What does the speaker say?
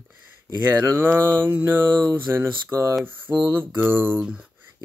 He had a long nose and a scarf full of gold.